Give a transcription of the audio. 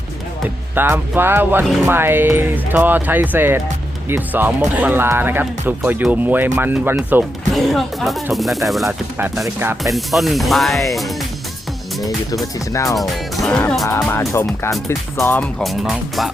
ติดตามฟ้าวันใหม่ชอชัยเศรษฐ์22 มกรานะครับ True4U มวยมันวันศุกร์ รับชมตั้งแต่เวลา 18 นาฬิกาเป็นต้นไป วันนี้ YouTube Machine Channel มาพามาชมการฟิตซ้อมของน้องฟ้า